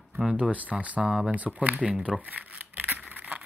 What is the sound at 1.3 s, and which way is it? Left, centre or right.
Speech, right.